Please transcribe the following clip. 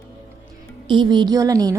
ఈ వీడియోలో నేను